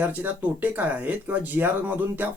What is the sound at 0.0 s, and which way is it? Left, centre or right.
Speech, right.